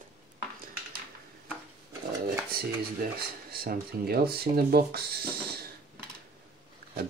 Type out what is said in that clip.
Let's see, is there something else in the box? A